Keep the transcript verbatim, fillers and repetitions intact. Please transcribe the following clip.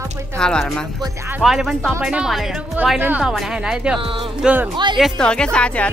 थाहा भएरमा कहिले पनि तपाईँ नै भनेको, कहिले पनि त भने होइन है। त्यो त्यो यस्तो हो क्या साथीहरू।